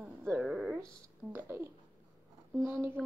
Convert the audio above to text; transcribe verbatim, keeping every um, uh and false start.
Thursday. And then you can